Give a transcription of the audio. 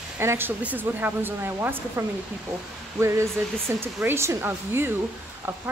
And actually, this is what happens on ayahuasca for many people, where there's a disintegration of you, of part.